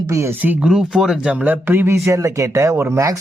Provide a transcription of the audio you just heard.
TNPSC group 4 எக்ஸாமில் previous இயரில் கேட்ட ஒரு மேக்ஸ்.